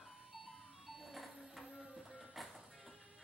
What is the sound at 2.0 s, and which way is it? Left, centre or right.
Train, centre.